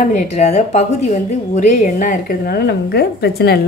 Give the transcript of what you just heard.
Denominator, அதாவது பகுதி வந்து ஒரே எண்ணாக இருக்கிறதுனால நமக்கு பிரச்சனை இல்லை.